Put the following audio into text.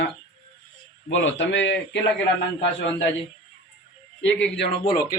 બોલો, તમે કેટલા કેટલા નંગ ખાશો અંદાજે? એક એક જણો બોલો.